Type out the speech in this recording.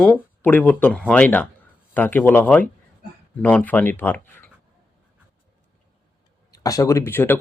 পরিবর্তন হয় না, তাকে বলা হয় non finite verb. আশা করি বিষয়টা।